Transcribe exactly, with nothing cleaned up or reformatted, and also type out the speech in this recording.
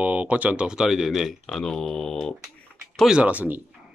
こっちゃんと二人でね、あのー、トイザラスに。